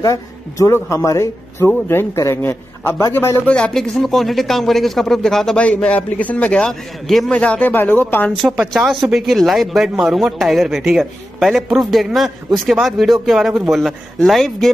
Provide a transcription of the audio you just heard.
जो लोग हमारे थ्रू ज्वाइन करेंगे। अब बाकी भाई लोग एप्लीकेशन में कौन से काम करेंगे उसका प्रूफ दिखाता भाई। मैं एप्लीकेशन में गया, गेम में जाते भाई लोगों 550 रुपए की लाइव बेट मारूंगा टाइगर पे, ठीक है। पहले प्रूफ देखना, उसके बाद वीडियो के बारे में कुछ बोलना। Live game.